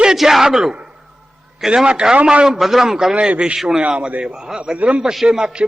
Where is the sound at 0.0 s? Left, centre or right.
Centre.